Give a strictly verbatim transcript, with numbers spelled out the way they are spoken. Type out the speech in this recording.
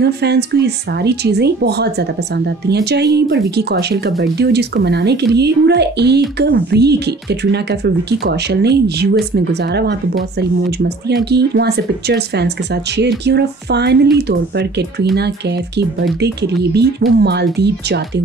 और फैंस को ये सारी चीजें बहुत ज्यादा पसंद आती हैं। चाहे यहीं पर विकी कौशल का बर्थडे हो, जिसको मनाने के लिए पूरा एक वीक ही कैटरीना कैफ और विकी कौशल ने यूएस में गुजारा। वहां पे बहुत सारी मौज मस्तियां की, वहां से पिक्चर्स फैंस के साथ शेयर की और अब फाइनली तौर पर कैटरीना कैफ की बर्थडे के लिए भी वो मालदीव जाते।